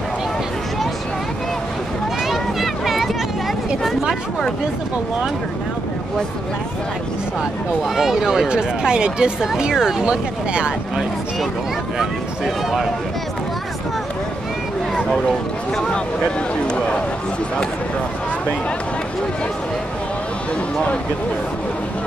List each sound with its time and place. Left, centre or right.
2.2 s a sound: centre
7.9 s speech: centre
10.0 s speech: right
12.0 s speech: centre
15.0 s speech: centre